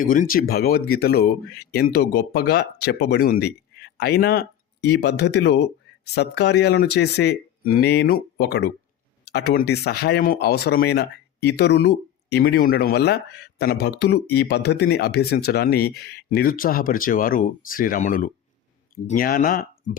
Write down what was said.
గురించి భగవద్గీతలో ఎంతో గొప్పగా చెప్పబడి ఉంది. అయినా ఈ పద్ధతిలో సత్కార్యాలను చేసే నేను ఒకడు. అటువంటి సహాయము అవసరమైన ఇతరులు ఇమిడి ఉండడం వల్ల తన భక్తులు ఈ పద్ధతిని అభ్యసించడాన్ని నిరుత్సాహపరిచేవారు శ్రీరమణులు. జ్ఞాన.